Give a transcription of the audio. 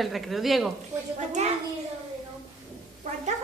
El recreo, Diego. Pues yo tengo un libro de ¿Cuántas?